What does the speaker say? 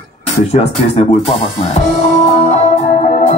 Сейчас песня будет пафосная.